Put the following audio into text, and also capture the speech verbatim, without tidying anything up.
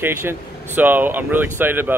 So I'm really excited about.